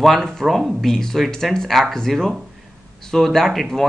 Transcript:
1 from B. So it sends ACK 0 so that it